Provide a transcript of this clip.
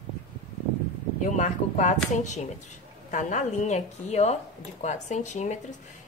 Eu marco 4 centímetros. Tá na linha aqui, ó, de 4 centímetros.